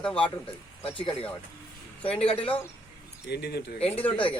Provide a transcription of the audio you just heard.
Water ఉంటుంది పచ్చిగడ్డి కాబట్టి. So ఎండుగడ్డిలో ఎండిది ఉంటుంది. ఎండిది ఉంటుంది.